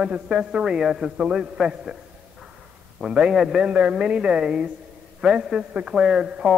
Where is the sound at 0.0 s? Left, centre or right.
Centre.